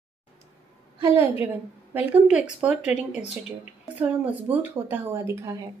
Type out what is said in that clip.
Hello everyone, welcome to Expert Trading Institute. थोड़ा मजबूत होता हुआ दिखा है।